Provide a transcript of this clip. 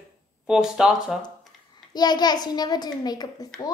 For a starter. Yeah, I guess he never did makeup before.